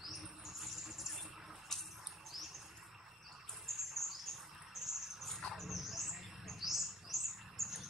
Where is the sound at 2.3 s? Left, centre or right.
Centre.